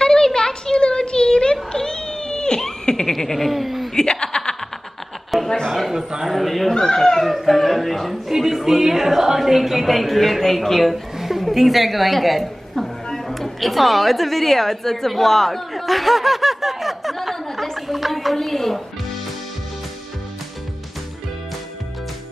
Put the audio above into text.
How do I match you, little Jaden? Yeah. Good to see you. Oh, thank you, thank you, thank you. Things are going good. Oh, it's a video. It's a vlog. No, just we want only.